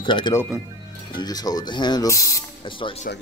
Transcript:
Crack it open, and you just hold the handle and start sucking.